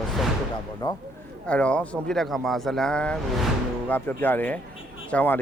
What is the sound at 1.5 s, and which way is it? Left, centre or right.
Speech, centre.